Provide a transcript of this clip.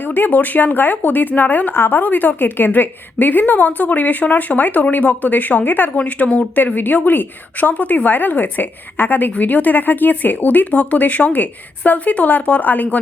বলিউডে বর্ষিয়ান গায়ক উদিত নারায়ণ আবারও বিতর্কের কেন্দ্রে। বিভিন্ন মঞ্চ পরিবেশনার সময় তরুণী ভক্তদের সঙ্গে তার ঘনিষ্ঠ মুহূর্তের ভিডিওগুলি সম্প্রতি ভাইরাল হয়েছে। একাধিক ভিডিওতে দেখা গিয়েছে উদিত ভক্তদের সঙ্গে সেলফি তোলার পর আলিঙ্গন।